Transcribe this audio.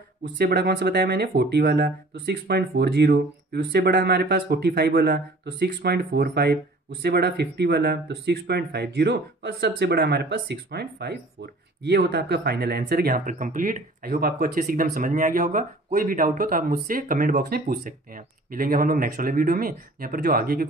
उससे बड़ा कौन सा बताया मैंने, 40 वाला, तो 6.40। फिर उससे बड़ा हमारे पास 45 वाला तो 6.45, उससे बड़ा 50 वाला तो 6.50 और सबसे बड़ा हमारे पास 6.54। ये होता है आपका फाइनल आंसर यहाँ पर complete. I hope आपको अच्छे से एकदम समझ में आ गया होगा। कोई भी डाउट हो तो आप मुझसे कमेंट बॉक्स में पूछ सकते हैं। मिलेंगे हम लोग नेक्स्ट वाले वीडियो में। यहाँ पर जो आगे के।